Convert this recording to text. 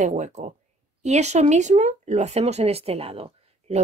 Hueco. Y eso mismo lo hacemos en este lado. Lo